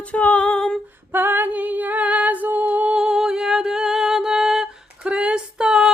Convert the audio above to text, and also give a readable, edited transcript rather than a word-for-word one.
Cią, Panie Jezu, jedyny Chryste.